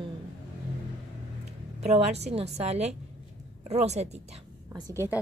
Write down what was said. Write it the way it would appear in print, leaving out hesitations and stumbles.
Probar si nos sale rosetita. Así que esta